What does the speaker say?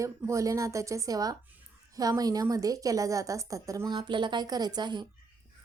भोलेनाथाच्या सेवा ह्या महिन्यामध्ये केल्या जात असतात. तर मग आपल्याला काय करायचं आहे?